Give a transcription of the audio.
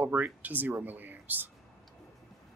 Calibrate to 0 milliamps.